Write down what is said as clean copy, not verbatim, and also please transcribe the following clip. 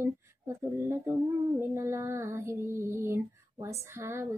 وثلة من الآخرين وأصحاب.